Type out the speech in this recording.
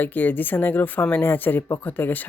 সবাইকে Jisan agro farm and হ্যাচারির পক্ষ থেকে।